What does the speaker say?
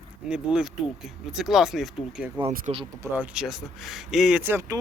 Не були втулки. Ну, це класні втулки, як вам скажу по правді чесно. І це втулки.